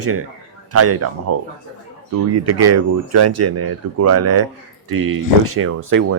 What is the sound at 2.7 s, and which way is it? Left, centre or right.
Speech, right.